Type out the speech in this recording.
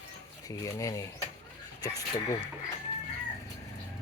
Si ano yan eh. Si Chooks to Go.